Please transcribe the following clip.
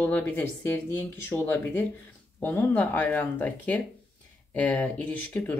Olabilir, sevdiğin kişi olabilir. Onunla arandaki ilişki durumu.